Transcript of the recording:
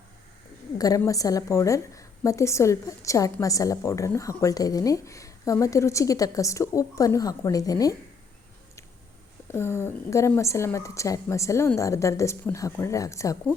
Garam masala powder ಮತ್ತು ಸ್ವಲ್ಪ chat masala ಪೌಡ್ರನ್ನು ಹಾಕ್ಕೊಳ್ತಾ ಇದ್ದೇನೆ. ಮತ್ತು ರುಚಿಗೆ ತಕ್ಕಷ್ಟು ಉಪ್ಪನ್ನು ಹಾಕ್ಕೊಂಡಿದ್ದೇನೆ. ಗರಂ ಮಸಾಲ ಮತ್ತು ಚಾಟ್ ಮಸಾಲ ಒಂದು ಅರ್ಧ ಅರ್ಧ ಸ್ಪೂನ್ ಹಾಕ್ಕೊಂಡ್ರೆ ಸಾಕು.